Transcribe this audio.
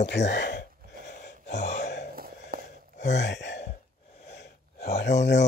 Up here. So, all right. So I don't know.